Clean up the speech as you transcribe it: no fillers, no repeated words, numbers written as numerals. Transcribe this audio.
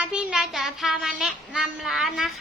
พี่ดาจะพามาแนะนำร้านนะคะ